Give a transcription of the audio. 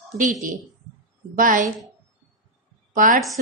dt. By parts.